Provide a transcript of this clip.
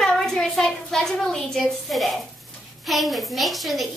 Remember to recite the Pledge of Allegiance today. Penguins, make sure that